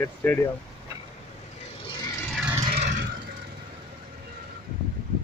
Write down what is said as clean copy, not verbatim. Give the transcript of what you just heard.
Stadium.